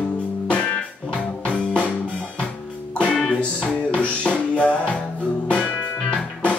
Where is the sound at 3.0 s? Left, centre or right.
Left.